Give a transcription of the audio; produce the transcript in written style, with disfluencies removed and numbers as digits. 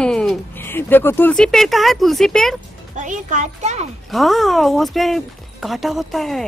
देखो तुलसी पेड़ कहाँ है? तुलसी पेड़ ये कांटा है। हाँ, वो उसपे कांटा होता है।